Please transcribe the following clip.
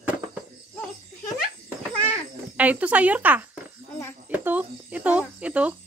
Eh, itu sayur kah? Mana? Itu, itu, itu.